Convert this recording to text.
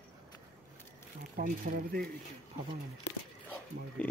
Pan chara bade phabang.